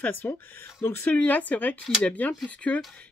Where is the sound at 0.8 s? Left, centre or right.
Left.